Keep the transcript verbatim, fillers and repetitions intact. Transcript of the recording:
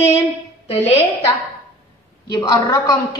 تلاتة. يبقى الرقم.